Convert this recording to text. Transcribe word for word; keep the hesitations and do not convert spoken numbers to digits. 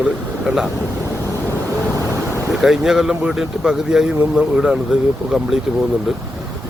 കണ്ട, കഴിഞ്ഞ കൊല്ലം വീടിന്റെ പകുതിയായി നിന്ന വീടാണിത്. ഇപ്പോൾ കംപ്ലീറ്റ് പോകുന്നുണ്ട്.